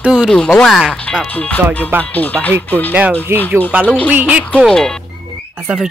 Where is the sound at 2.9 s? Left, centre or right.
Right.